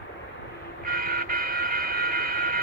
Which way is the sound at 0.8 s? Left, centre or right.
Right.